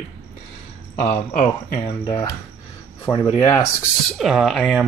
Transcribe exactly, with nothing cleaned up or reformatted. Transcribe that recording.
Um, oh, and uh, before anybody asks, uh, I am